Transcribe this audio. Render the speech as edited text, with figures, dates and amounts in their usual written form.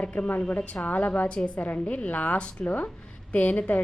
కార్యక్రమాలు కూడా చాలా బాగా చేశారండి. లాస్ట్లో తేనె.